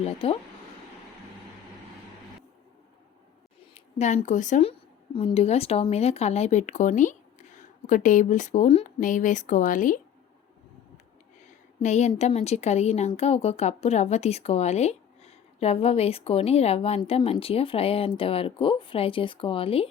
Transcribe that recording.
దానికోసం ముందుగా స్టవ్ మీద కళాయి పెట్టుకొని ఒక టేబుల్ స్పూన్ నెయ్యి వేసుకోవాలి. నెయ్యి అంతా మంచిగా కరిగినాక ఒక కప్పు రవ్వ తీసుకోవాలి. రవ్వ వేసుకొని రవ్వ అంతా మంచిగా ఫ్రై అయ్యేంత వరకు ఫ్రై చేసుకోవాలి.